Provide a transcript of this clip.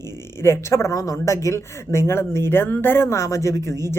രക്ഷപ്പെടണമെന്നുണ്ടെങ്കിൽ നിങ്ങൾ നിരന്തരം നാമം ജപിക്കൂ. ഈ